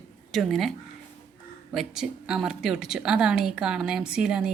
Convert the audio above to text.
ചുറ്റും ഇങ്ങനെ വെച്ച് അമർത്തി ഒട്ടിച്ചു. അതാണ് ഈ കാണുന്ന MCയിലാണ്.